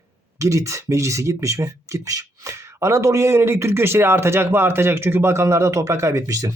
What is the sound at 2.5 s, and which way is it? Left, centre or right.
A man's voice, right.